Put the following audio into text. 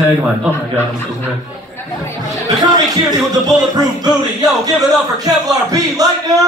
Tagline. Oh my God, I'm so sorry. The curvy cutie with the bulletproof booty. Yo, give it up for Kevlar B. Lightning!